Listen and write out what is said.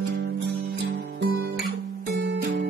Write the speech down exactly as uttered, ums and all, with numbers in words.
(no speech)